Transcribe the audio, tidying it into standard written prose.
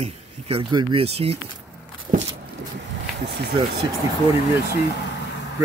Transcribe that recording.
You got a good rear seat. This is a 60/40 rear seat.